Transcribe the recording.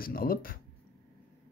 Alıp.